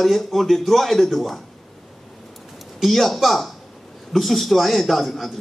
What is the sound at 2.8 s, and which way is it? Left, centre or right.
A man's voice, centre.